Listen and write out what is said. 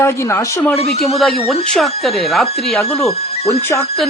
ನಾಶ ಮಾಡಬೇಕೆಂಬುದಾಗಿ ಹೊಂಚು ಹಾಕ್ತಾರೆ. ರಾತ್ರಿ ಹಗಲು ಹೊಂಚು ಹಾಕ್ತಾನೆ.